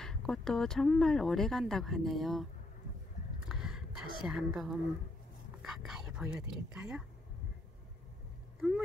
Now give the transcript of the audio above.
꽃도 정말 오래 간다고 하네요. 다시 한번 가까이 보여드릴까요? 너무